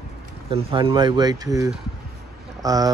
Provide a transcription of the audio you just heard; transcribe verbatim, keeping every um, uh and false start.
Then find my way to. Uh,